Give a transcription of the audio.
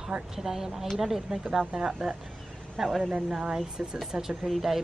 Park today and ate. I didn't think about that, but that would have been nice since it's such a pretty day.